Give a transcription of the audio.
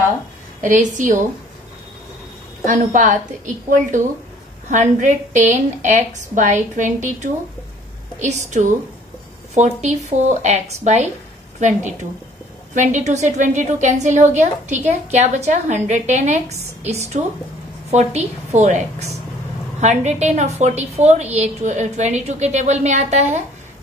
Ratio अनुपात equal to 110x by 22 is to 44x by 22। 22 से 22 cancel हो गया, ठीक है, क्या बचा 110x is to 44x। 110 और 44 ये 22 के टेबल में आता है।